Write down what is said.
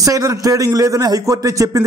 Insider trading లేదని హైకోర్టే చెప్పింది.